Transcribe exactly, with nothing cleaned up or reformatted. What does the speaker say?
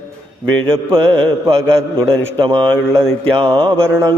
വിഴുപ്പ് പകർന്നുടനിഷ്ടമായുള്ള നിത്യാഭരണം.